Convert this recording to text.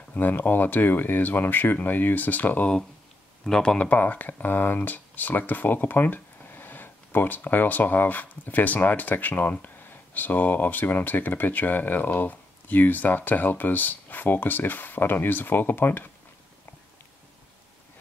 And then all I do is when I'm shooting, I use this little knob on the back and select the focal point. But I also have face and eye detection on, so obviously when I'm taking a picture, it'll use that to help us focus if I don't use the focal point.